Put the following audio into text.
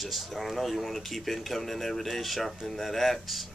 Just, I don't know, you want to keep in coming in every day, sharpening that axe.